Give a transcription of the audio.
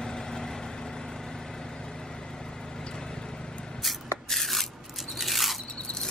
(no speech)